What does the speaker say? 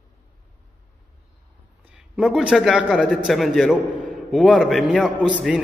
ما قلت هذا العقار هذا الثمن ديالو هو 470.